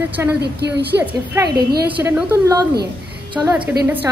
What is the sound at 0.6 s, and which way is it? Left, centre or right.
Speech, right.